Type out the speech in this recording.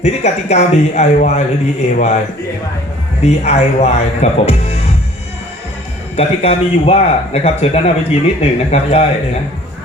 ทีนี้กติกา DIY หรือ DAY DIY ครับผม กติกามีอยู่ว่านะครับเชิญด้านหน้าเวทีนิดหนึ่งนะครับได้นะ